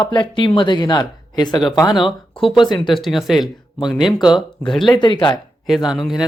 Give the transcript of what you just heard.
आपल्या टीममध्ये घेणार, हे सगळं पाहणं खूपच इंटरेस्टिंग असेल. मग नेमकं घडलंय तरी काय, हे जाणून घेण्यासाठी.